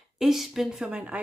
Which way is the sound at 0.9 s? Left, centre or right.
Right.